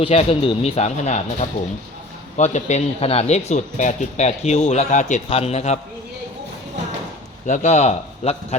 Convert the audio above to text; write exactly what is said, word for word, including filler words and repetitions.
ตู้แช่เครื่องดื่มมี สาม ขนาดนะครับผม ก็จะเป็นขนาดเล็กสุด แปดจุดแปด คิว ราคา เจ็ดพัน นะครับ แล้วก็